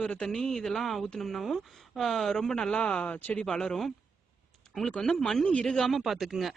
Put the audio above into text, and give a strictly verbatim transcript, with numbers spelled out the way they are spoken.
வர தண்ணி இதெல்லாம் ஊற்றுனோம்னாவும் ரொம்ப நல்லா செடி வளரும். உங்களுக்கு வந்து மண் இறுகாமல் பார்த்துக்குங்க.